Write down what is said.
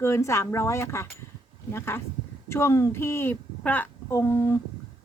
กิน300อะค่ะ นะคะ ช่วงที่พระองค์